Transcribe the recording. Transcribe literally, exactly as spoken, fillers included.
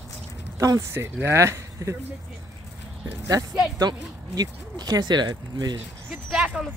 Don't say that. You're a midget. That's don't you can't say that, midget. Get back on the.